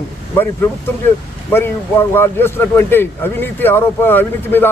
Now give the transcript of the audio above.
మరి ప్రభుత్వం మరి వాళ్ళు చేస్తున్నటువంటి అవినీతి మీద.